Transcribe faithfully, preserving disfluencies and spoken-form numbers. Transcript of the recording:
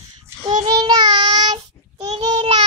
Tirilas! Tirilas!